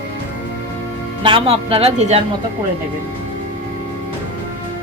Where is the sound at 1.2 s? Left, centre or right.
Centre.